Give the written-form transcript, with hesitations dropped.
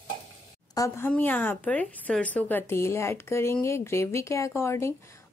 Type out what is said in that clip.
अब हम यहाँ पर सरसों का तेल ऐड करेंगे ग्रेवी के अकॉर्डिंग।